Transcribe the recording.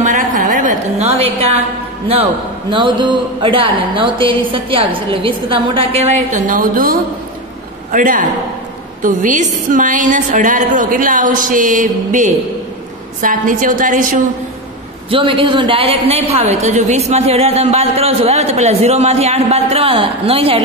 રાખવાના, બરાબર? તો 9 એકા 9, 9 દુ 18 ને 9 તેરી 27, એટલે 20 કરતા મોટા કહેવાય. તો 9 દુ 18. તો 20 માઇનસ 18 કરો, કેટલા આવશે? 2. 7 નીચે ઉતારીશું. જો મેં કીધું તમને ડાયરેક્ટ નહીં ફાવે તો જો 20માંથી 18 તમે બાદ કરો છો, બરાબર? તો પેલા 0માંથી 8 બાદ કરવાના, નહીં થાય.